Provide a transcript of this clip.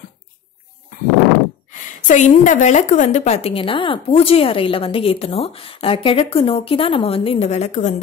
So இந்த விளக்கு வந்து பார்த்தீங்கன்னா பூஜை அறையில் வந்து ஏற்றணும். கிழக்கு நோக்கி தான் நம்ம வந்து இந்த விளக்கு வந்து.